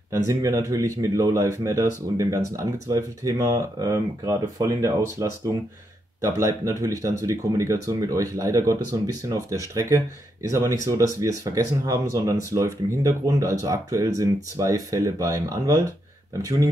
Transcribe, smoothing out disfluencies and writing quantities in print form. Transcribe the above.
Dann sind wir natürlich mit Low Life Matters und dem ganzen Angezweifelt-Thema gerade voll in der Auslastung. Da bleibt natürlich dann so die Kommunikation mit euch leider Gottes so ein bisschen auf der Strecke. Ist aber nicht so, dass wir es vergessen haben, sondern es läuft im Hintergrund. Also aktuell sind 2 Fälle beim Anwalt, beim Tuning.